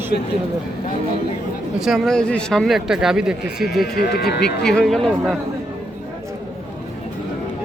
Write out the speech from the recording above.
60,000। আচ্ছা, আমরা এই যে সামনে একটা গাবি দেখতেছি, দেখি এটা কি বিক্রি হয়ে গেল না?